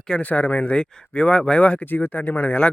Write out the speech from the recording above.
వాక్యానుసారమైనది. వైవాహిక జీవితాన్ని మనం ఎలా.